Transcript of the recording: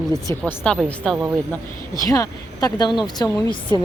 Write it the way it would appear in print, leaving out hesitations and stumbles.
Вулиці поставив, стало видно. Я так давно в цьому місці не.